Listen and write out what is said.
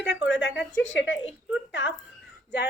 যেটা করে দেখাচ্ছি সেটা একটু টাফ, যারা।